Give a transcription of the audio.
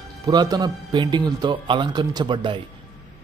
పురాతన పెయింటింగులతో అలంకరించబడ్డాయి.